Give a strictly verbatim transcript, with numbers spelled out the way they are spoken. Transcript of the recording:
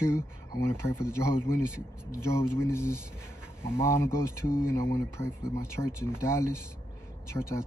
I want to pray for the Jehovah's Witnesses, the Jehovah's Witnesses my mom goes to, and I want to pray for my church in Dallas, church I